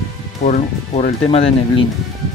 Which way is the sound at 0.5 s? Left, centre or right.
Left.